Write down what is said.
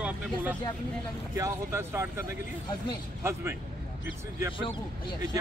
आपने बोला क्या होता है स्टार्ट करने के लिए? हजमे। हजमे। It's Japan.